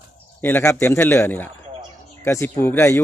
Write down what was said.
นี่แหละครับเต็มเทรลเลอร์นี่แหละ ก็สิปลูกได้อยู่